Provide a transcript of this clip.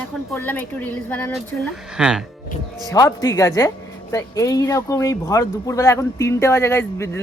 এখন পড়লাম একটু রিলস বানানোর জন্য। হ্যাঁ সব ঠিক আছে। তা এইরকম এই ভর দুপুরবেলা এখন 3টে বাজে গাইস,